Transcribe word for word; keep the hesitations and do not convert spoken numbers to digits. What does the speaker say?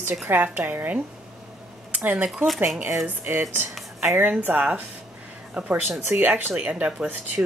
A craft iron, and the cool thing is it irons off a portion, so you actually end up with two.